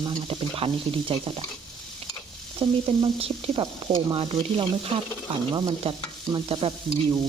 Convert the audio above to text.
มากนะแต่เป็นพันนี่คือดีใจจัดอะ จะมีเป็นบางคลิปที่แบบโผล่มาโดยที่เราไม่คาดฝันว่ามันจะแบบวิว